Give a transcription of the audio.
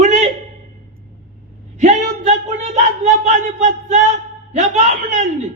कुणी हे युद्ध कुणी गाजलं पानिपतचं? या बामणांनी.